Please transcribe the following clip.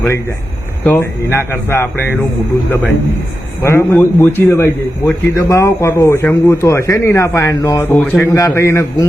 મળી જાય. તો એના કરતા આપણે એનું મોઢું જ દબાઈ દઈએ, બરાબર? બોચી દબાઈ દે. બોચી દબાવો, કો તો ઓશંગુ તો હશે ને એના પાસે, ન તો ઓશંગા ઓશંગુ છે. થઈને ગું.